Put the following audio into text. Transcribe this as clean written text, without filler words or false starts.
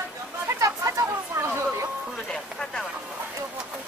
살짝, 살짝 오는 걸로 가셔도 돼요? 고르세요. 살짝 그런 거. 이거.